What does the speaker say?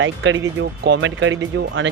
Like કરી દેજો, comment કરી દેજો અને.